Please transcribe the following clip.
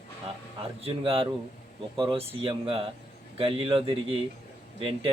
అర్జున్ గారు ఒకరోజు సీఎంగా గల్లీలో తిరిగి వెంటనే.